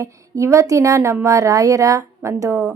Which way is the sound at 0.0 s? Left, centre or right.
Right.